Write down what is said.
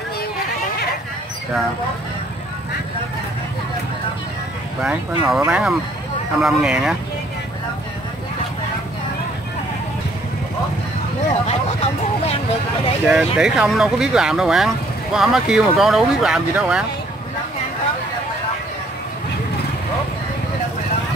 Dạ. Bán ngồi bán 25 ngàn á. Để không đâu có biết làm đâu mà ăn. Có má kêu mà con đâu có biết làm gì đâu mà ăn.